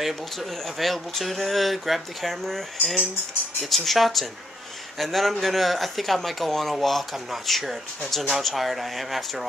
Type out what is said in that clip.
Available to grab the camera and get some shots in. And then I think I might go on a walk, I'm not sure. It depends on how tired I am after.